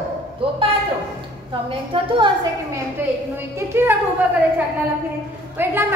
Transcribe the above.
તો પાત્રો. તમને એમ થતું હશે કે મેમ તો એકનું એક કેટલી વાર ઊભા કરે છે આટલા લખીને, તો એટલા.